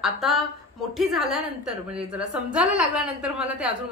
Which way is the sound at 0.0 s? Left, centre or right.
Centre.